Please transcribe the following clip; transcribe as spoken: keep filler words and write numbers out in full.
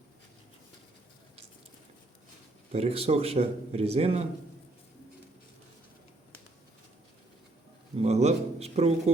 Пересохша резина могла б спровокувати.